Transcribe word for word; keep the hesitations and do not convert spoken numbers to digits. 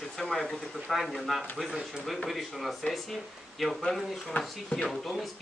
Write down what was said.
Це має бути питання на визначення, вирішено на сесії. Я впевнений, що у нас всіх є готовність.